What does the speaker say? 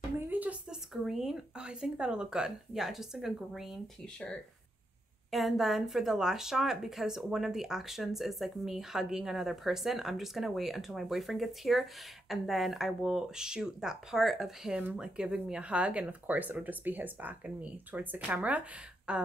Maybe just this green. Oh, I think that'll look good. Yeah, just like a green t-shirt. And then for the last shot, because one of the actions is like me hugging another person, I'm just gonna wait until my boyfriend gets here, and then I will shoot that part of him like giving me a hug. And of course it'll just be his back and me towards the camera.